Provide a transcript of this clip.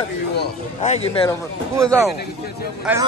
You are. I ain't get mad over. Who is on? Hey,